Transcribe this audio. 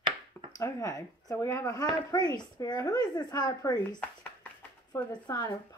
Okay, so we have a high priest, Spirit. Who is this high priest for the sign of